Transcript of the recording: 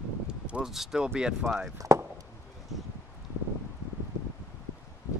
We'll still be at 5.